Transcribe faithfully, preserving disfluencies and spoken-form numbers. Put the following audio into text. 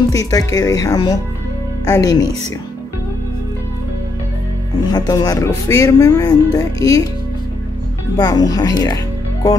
Puntita que dejamos al inicio. Vamos a tomarlo firmemente y vamos a girar. Con